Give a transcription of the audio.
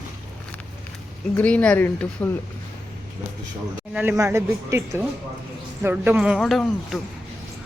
Greenery ಉಂಟು full. Finally ಮಳೆ ಬಿಟ್ಟಿತ್ತು, ದೊಡ್ಡ ಮೋಡ ಉಂಟು.